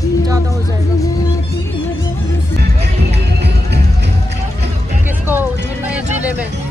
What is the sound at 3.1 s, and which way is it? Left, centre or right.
Music, right.